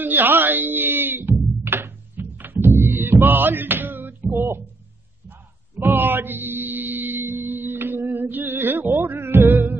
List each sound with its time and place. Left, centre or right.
0.0 s music: right
5.8 s music: right